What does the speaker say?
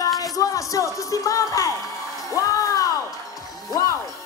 Guys, what a show. Tusimame. Wow. Wow.